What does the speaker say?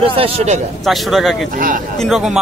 400 টাকা। 400 টাকা কেজি। তিন রকম।